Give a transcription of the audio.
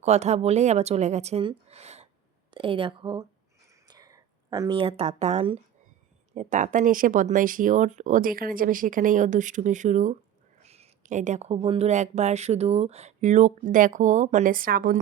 কথা বলেই আবার চলে গেছেন। এই দেখো আমি আর তাতান, তাতান এসে বদমাইশি, ও যেখানে যাবে সেখানেই ও দুষ্টুমি শুরু। এই দেখো বন্ধুরা, একবার শুধু লোক দেখো, মানে শ্রাবণ।